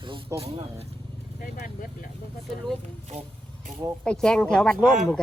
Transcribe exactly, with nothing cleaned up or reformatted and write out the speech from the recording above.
ต้ม ได้บ้านเบิดละบ่ก็สรุป ไปแข่งแถววัดโน่นเหมือนกัน.